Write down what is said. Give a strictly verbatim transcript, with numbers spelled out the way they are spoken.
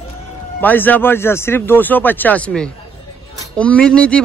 भाई ज़बरदस्त, सिर्फ दो सौ पचास में। उम्मीद नहीं थी।